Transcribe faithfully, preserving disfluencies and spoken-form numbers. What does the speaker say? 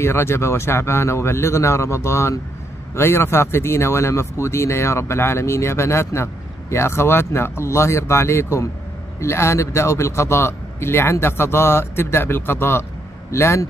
رجب وشعبان وبلغنا رمضان غير فاقدين ولا مفقودين يا رب العالمين. يا بناتنا يا أخواتنا، الله يرضى عليكم، الآن ابدأوا بالقضاء، اللي عنده قضاء تبدأ بالقضاء، لأن.